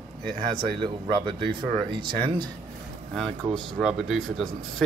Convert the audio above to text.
It has a little rubber doofer at each end, and of course the rubber doofer doesn't fit.